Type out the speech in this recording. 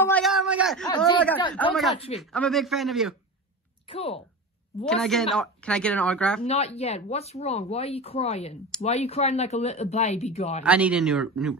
Oh my god, oh my god, oh my god, oh my god. Don't touch me. I'm a big fan of you. Cool. Can I get an autograph? Not yet. What's wrong? Why are you crying? Why are you crying like a little baby guy? I need a new.